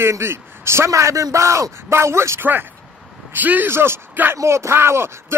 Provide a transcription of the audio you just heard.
Indeed. Somebody been bound by witchcraft. Jesus got more power.